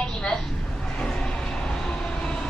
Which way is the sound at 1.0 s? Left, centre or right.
Centre.